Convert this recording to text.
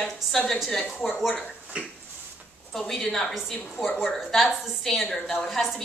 Subject to that court order. But we did not receive a court order. That's the standard, though. It has to be.